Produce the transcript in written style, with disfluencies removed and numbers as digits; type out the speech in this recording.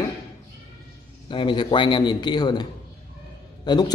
Đây mình sẽ quay anh em nhìn kỹ hơn này. Đây, lúc.